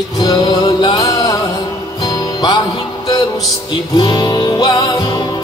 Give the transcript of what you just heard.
Ditelan, pahit terus dibuang.